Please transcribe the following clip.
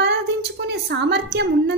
సంపాదించుకునే సామర్థ్యం ఉన్న.